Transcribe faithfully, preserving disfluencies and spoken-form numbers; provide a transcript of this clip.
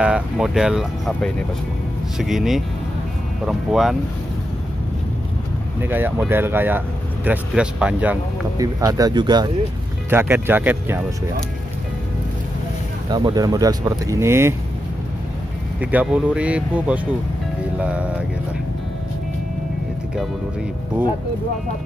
Model apa ini bosku? Segini perempuan. Ini kayak model kayak dress-dress panjang, tapi ada juga jaket-jaketnya bosku ya. Ada model-model seperti ini tiga puluh ribu bosku. Gila gila. Ini tiga puluh ribu.